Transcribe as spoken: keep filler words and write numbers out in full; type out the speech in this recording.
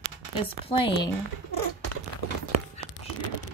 is playing.